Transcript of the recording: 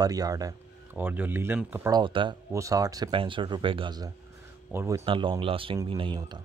पर यार्ड है, और जो लीलन कपड़ा होता है वो 60 से 65 रुपये गज़ है, और वो इतना लॉन्ग लास्टिंग भी नहीं होता।